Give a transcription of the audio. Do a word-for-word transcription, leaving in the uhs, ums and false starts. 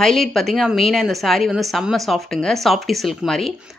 Highlight பார்த்தீங்கன்னா மெயினாக இந்த சாரீ வந்து செம்ம சாஃப்ட்டுங்க, சாஃப்டி சில்க் மாதிரி.